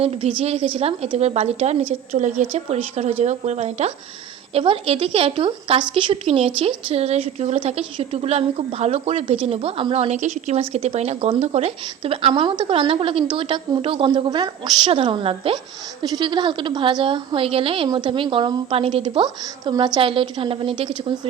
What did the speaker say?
ভিজিয়ে রেখেছিলাম, এতে করে বালিটা নিচে চলে গিয়েছে, পরিষ্কার হয়ে যাবে পুরো পানিটা। এবার এদিকে একটু কাসকি শুটকি নিয়েছি, ছোটো ছোটো শুটকিগুলো থাকে, সেই শুটকিগুলো আমি খুব ভালো করে ভেজে নেবো। আমরা অনেকেই শুটকি মাছ খেতে পারি না, গন্ধ করে, তবে আমার মতো করে রান্না করলে কিন্তু এটা মোটেও গন্ধ করবে না আর অসাধারণ লাগবে। তো শুটকিগুলো হালকা একটু ভাজা হয়ে গেলে এর মধ্যে আমি গরম পানি দিয়ে দেবো। তোমরা চাইলে একটু ঠান্ডা পানি দিয়ে কিছুক্ষণ।